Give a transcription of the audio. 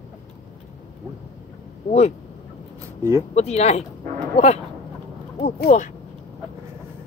Ui. Gì? Con gì này? Ui. Ui, ui.